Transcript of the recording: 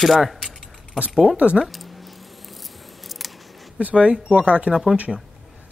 Tirar as pontas, né? E você vai colocar aqui na pontinha.